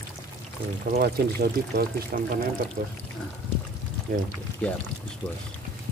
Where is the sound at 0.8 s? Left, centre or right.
Right.